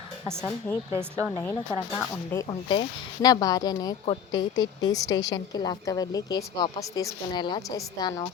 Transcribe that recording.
అసలు నీ ప్లేస్లో నేను కనుక ఉండి ఉంటే నా భార్యని కొట్టి తిట్టి స్టేషన్కి లాక్క వెళ్ళి కేసు వాపస్ తీసుకునేలా చేస్తాను.